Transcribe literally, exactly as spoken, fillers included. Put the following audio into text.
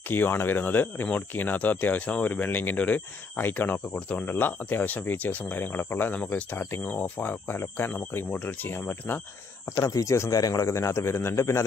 Key ആണ് വരുന്നത്. Remote കീനകത്ത് അത്യാവശ്യം ഒരു ബെൻലിങ്കിന്റെ ഒരു ഐക്കണൊക്കെ കൊടുത്തുകൊണ്ടുള്ള അത്യാവശ്യം ഫീച്ചേഴ്സും കാര്യങ്ങളൊക്കെ ഉള്ള, നമുക്ക് സ്റ്റാർട്ടിങ്ങും ഓഫ് ആക്കാനൊക്കെ നമുക്ക് റിമോട്ടിൽ ചെയ്യാൻ പറ്റുന്ന അത്തരം ഫീച്ചേഴ്സും കാര്യങ്ങളൊക്കെ ഇതിനകത്ത് വരുന്നുണ്ട്. പിന്നെ.